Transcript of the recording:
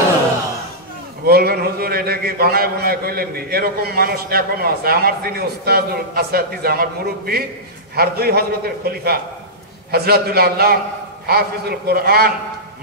বলবেন হুজুর এটা কি বানায় বানায় কইলেন নি? এরকম মানুষ এখনো আছে। আমার যিনি উস্তাদুল আসাতিজা, আমার মুরব্বী হারদুই হযরতের খলিফা হযরতুল আল্লাহ হাফিজুল কোরআন।